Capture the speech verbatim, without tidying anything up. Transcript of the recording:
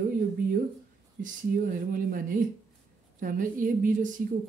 हो, यो बी हो, यो सी हो भनेर मैले माने है। र हामीलाई ए, बी र सीको।